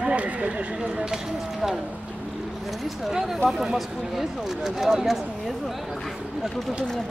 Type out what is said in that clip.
Железная машина с педалями. Папа в Москву ездил, я с ним ездил, а тут у меня.